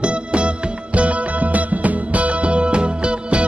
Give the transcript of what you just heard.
(no speech)